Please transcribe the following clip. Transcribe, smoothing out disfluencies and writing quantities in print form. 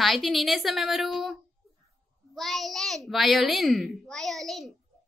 సాహితీ, నీనేసం ఎవరు? Violin. Violin. Violin.